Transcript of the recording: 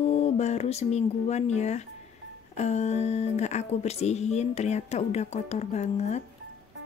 Baru semingguan ya, nggak aku bersihin, ternyata udah kotor banget.